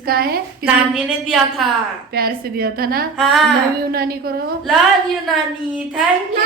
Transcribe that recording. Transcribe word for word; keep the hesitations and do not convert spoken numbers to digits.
का है? नानी ने दिया था. प्यार से दिया था ना? हाँ. लव you नानी करो. लव you Nani, thank you.